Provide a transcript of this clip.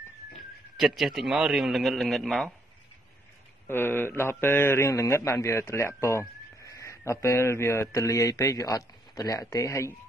ចិត្តចេះតិចមករៀងល្ងឹតល្ងឹតមក ដល់ពេលរៀងល្ងឹតបានវាតម្លាក់ពង ដល់ពេលវាទលាយពេកវាអត់តម្លាក់ទេហើយ។